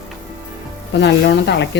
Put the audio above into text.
അപ്പോൾ നല്ലോണം തിളയ്ക്കും.